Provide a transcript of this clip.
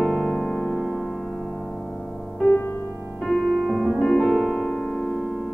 (no speech)